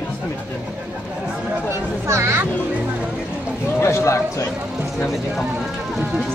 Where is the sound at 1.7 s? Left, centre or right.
Right.